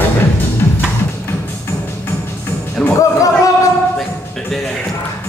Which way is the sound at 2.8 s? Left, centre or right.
Centre.